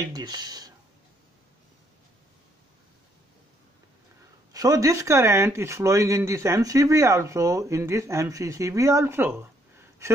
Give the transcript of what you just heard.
Like this. So this current is flowing in this MCB also, in this MCCB also. So